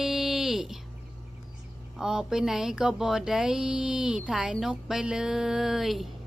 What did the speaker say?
ออกไปไหนก็บ่ได้ ถ่ายนกไปเลย